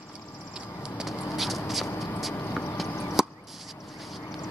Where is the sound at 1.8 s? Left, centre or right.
Left.